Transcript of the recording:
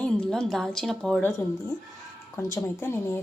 ఇందులో దాల్చిన పౌడర్ ఉంది, కొంచెం అయితే నేను.